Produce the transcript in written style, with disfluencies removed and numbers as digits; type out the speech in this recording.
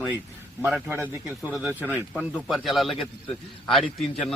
होईल. मराठवाड्यात देखील सूर्यदर्शन होईल, पण दुपारच्याला लगेच 2:30च्या.